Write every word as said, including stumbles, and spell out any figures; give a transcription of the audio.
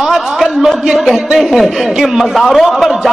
आजकल लोग ये कहते हैं कि मज़ारों पर।